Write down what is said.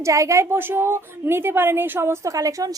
জায়গায় বসেও নিতে পারেন এই সমস্ত কালেকশন।